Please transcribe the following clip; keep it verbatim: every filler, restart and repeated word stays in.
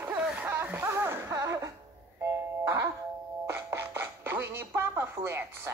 А? Вы не папа Флетса?